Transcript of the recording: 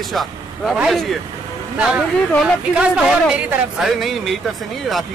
शाह। राखी जी, ढोलक। विकास भाई और मेरी तरफ से। अरे नहीं, मेरी तरफ से नहीं, राखी।